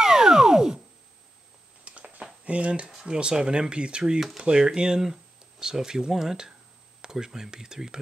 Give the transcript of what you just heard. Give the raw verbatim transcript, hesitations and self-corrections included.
And we also have an M P three player in, so if you want, of course my M P three